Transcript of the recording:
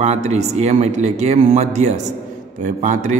35. એમ એટલે કે મધ્યસ્થ. તો એ 35.